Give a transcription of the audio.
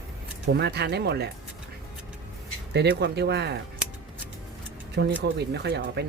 ผมมาทานได้หมดแหละ แต่ด้วยความที่ว่า ช่วงนี้โควิดไม่ค่อยอยากออกไป